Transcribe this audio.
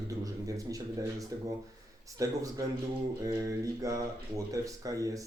Drużyn, więc mi się wydaje, że z tego względu Liga Łotewska jest